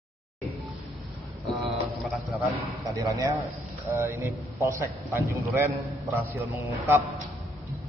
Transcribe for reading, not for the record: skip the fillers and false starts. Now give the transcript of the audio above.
Terima kasih kehadirannya. Ini Polsek Tanjung Duren berhasil mengungkap.